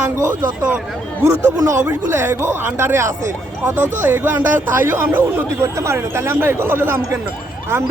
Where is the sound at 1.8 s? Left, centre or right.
Right.